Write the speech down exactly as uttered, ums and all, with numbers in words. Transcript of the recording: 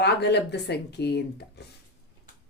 ಭಾಗಲಬ್ಧ ಸಂಖ್ಯೆ ಅಂತ.